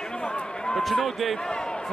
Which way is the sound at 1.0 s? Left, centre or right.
Centre.